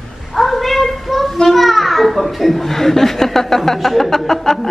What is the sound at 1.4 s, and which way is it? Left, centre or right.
A child's voice, centre.